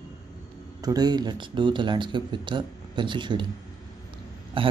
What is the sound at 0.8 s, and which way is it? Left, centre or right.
Speech, centre.